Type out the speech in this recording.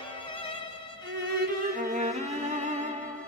(no speech)